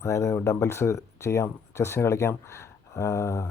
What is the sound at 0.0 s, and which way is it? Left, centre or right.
Speech, left.